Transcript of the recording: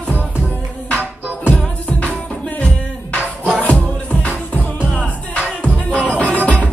5, 4.